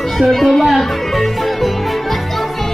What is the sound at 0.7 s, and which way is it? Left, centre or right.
Music, centre.